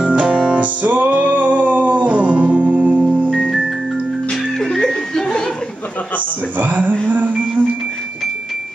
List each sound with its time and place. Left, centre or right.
0.0 s music: right
0.6 s music: right
4.3 s music: centre
6.6 s a sound: right
7.1 s music: right